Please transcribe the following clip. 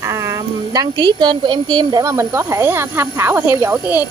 Đăng ký kênh của em Kim để mà mình có thể tham khảo và theo dõi cái.